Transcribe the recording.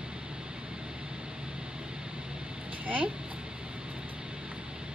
Okay.